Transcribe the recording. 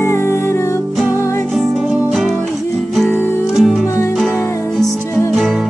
Apart for you, my master.